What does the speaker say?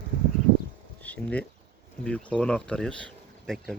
Şimdi büyük kovana aktarıyoruz. Bekle.